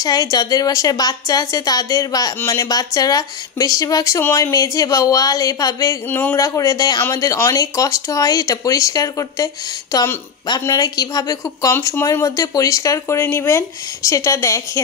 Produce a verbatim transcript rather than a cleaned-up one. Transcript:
যাদের বাসায় বাচ্চা আছে তাদের মানে বাচ্চারা বেশিরভাগ সময় মেঝে বা ওয়াল এভাবে নোংরা করে দেয়, আমাদের অনেক কষ্ট হয় এটা পরিষ্কার করতে। তো আপনারা কিভাবে খুব কম সময়ের মধ্যে পরিষ্কার করে নেবেন সেটা দেখেন।